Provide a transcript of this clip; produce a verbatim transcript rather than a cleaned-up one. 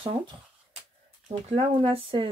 Centre. Donc là, on a seize.